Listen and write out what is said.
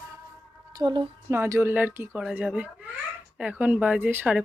চলো, না জ্বললে আর কি করা যাবে। এখন বাজে সাড়ে